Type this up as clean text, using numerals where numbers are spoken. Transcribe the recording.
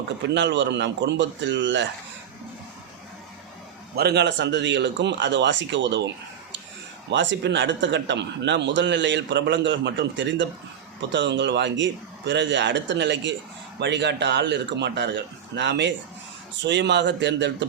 பின்னால் வரும் நம் குடும்பத்தில் உள்ள வருங்கால சந்ததிகளுக்கும் அது வாசிக்க உதவும். வாசிப்பின் அடுத்த கட்டம்னா முதல் நிலையில் பிரபலங்கள் மற்றும் தெரிந்த புத்தகங்கள் வாங்கி பிறகு அடுத்த நிலைக்கு வழிகாட்ட ஆள் இருக்க மாட்டார்கள். நாமே சுயமாக தேர்ந்தெடுத்து.